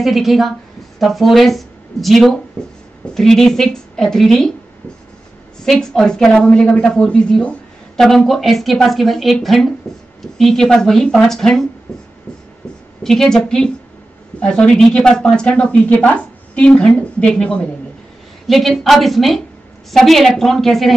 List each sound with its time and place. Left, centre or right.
0.0 s a woman's voice: centre
5.6 s a woman's voice: centre
11.9 s beatboxing: centre
13.0 s a woman's voice: centre
18.5 s a woman's voice: centre